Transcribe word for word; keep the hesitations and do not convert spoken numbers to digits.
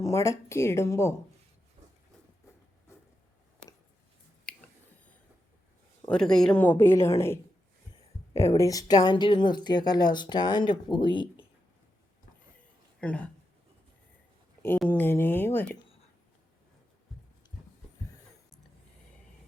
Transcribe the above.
മടക്കിയിടുമ്പോൾ ഒരു കയ്യിൽ മൊബൈലാണേ, എവിടെ സ്റ്റാൻഡിൽ നിർത്തിയേക്കല്ല, സ്റ്റാൻഡ് പോയി. കണ്ടോ, ഇങ്ങനെ വരും.